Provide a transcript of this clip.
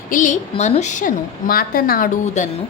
ಇಲ್ಲಿ ಮನುಷ್ಯನು ಮಾತನಾಡುವುದನ್ನು.